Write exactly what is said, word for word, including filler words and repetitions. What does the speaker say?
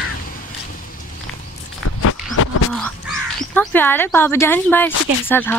कितना प्यारा है बाबा जान, बाहर से कैसा था।